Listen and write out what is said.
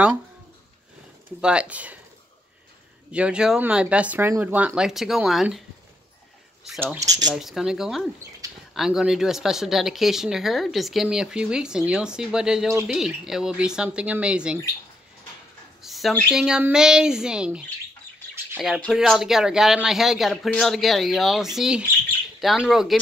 But JoJo, my best friend, would want life to go on. So life's going to go on. I'm going to do a special dedication to her. Just give me a few weeks and you'll see what it will be. It will be something amazing. Something amazing. I got to put it all together. Got it in my head. Got to put it all together. You all see down the road. Give